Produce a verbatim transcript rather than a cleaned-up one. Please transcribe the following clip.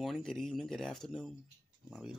Morning, good evening, good afternoon. My beautiful.